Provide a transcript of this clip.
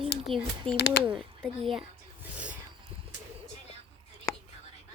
เกมสตรีมเมอร์ตะกี้อะ